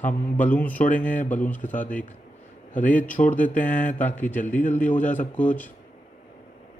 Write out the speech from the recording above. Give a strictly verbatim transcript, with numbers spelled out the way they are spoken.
हम बलून्स छोड़ेंगे, बलून्स के साथ एक रेत छोड़ देते हैं ताकि जल्दी जल्दी हो जाए सब कुछ।